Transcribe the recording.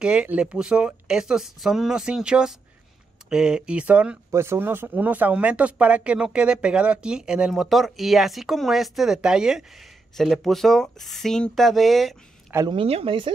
Que le puso, estos son unos cinchos y son pues unos aumentos para que no quede pegado aquí en el motor. Y así como este detalle, se le puso cinta de aluminio, ¿me dices?